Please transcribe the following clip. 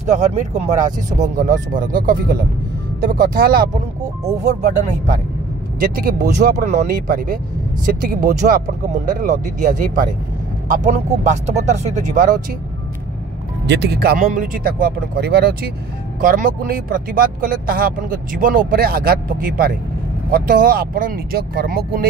ଦ hermit, କୁମ୍ଭ ରାଶି, ଶୁଭ ଅଙ୍କ 9, ଶୁଭ ରଙ୍ଗ କଫି କଲର୍। ତେବେ କଥା ହେଲା, ଆପଣଙ୍କୁ ଓଭର ବର୍ଡ଼ନ୍ ହେଇପାରେ। ଯେତିକି ବୋଝ ଆପଣ ନ ନେଇପାରିବେ, ସେତିକି ବୋଝ ଆପଣଙ୍କ ମୁଣ୍ଡରେ ଲଦି ଦିଆଯାଇପାରେ। ଆପଣଙ୍କୁ ବାସ୍ତବତାର ସହିତ ଯିବାର ଅଛି। ଯେତିକି କାମ ମିଳୁଛି ତାକୁ ଆପଣ କରିବାର ଅଛି। କର୍ମକୁ ନେଇ ପ୍ରତିବାଦ କଲେ ତାହା ଆପଣଙ୍କ ଜୀବନ ଉପରେ ଆଘାତ ପକାଇପାରେ। ଅତଃ ଆପଣ ନିଜ କର୍ମକୁ ନେଇ।